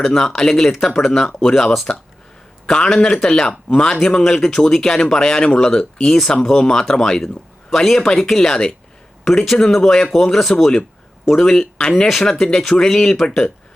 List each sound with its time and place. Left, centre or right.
0.0 s speech: centre